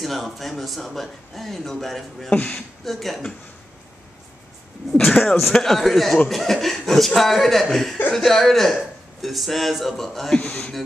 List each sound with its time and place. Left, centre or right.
0.0 s speech: centre
2.2 s speech: centre
2.8 s speech: centre
5.0 s speech: centre